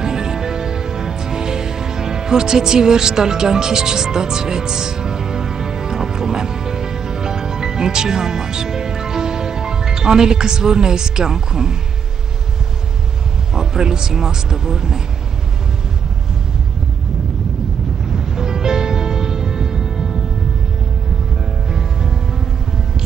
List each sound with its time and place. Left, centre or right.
0.0 s music: centre
13.6 s a man's voice: right
18.1 s music: right
21.6 s music: centre